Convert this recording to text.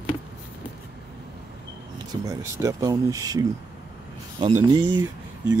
Somebody stepped on this shoe. Underneath, you